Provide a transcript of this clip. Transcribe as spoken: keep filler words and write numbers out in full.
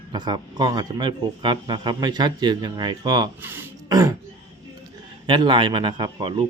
นะครับกล้องอาจจะไม่โฟกัสนะครับ ไม่ชัดเจนยังไงก็ add ไลน์มานะครับ ขอรูป